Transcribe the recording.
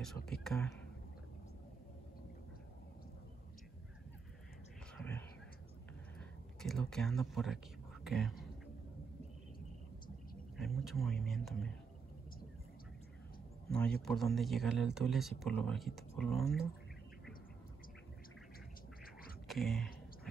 Empezó a picar. Vamos a ver qué es lo que anda por aquí, porque hay mucho movimiento, miren. No hay por dónde llegarle al tule, si por lo bajito, por lo hondo. Porque